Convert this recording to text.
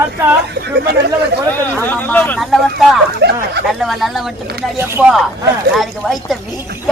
பார்த்தா ரொம்ப நல்லவர் போல தெரியுது. ஆமாம்மா, நல்லவன் தான். நல்லவன் நல்லவன்ட்டு பின்னாடியே போ. நாளைக்கு வயித்த வீக்க.